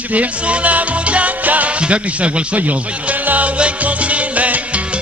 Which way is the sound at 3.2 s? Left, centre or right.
Right.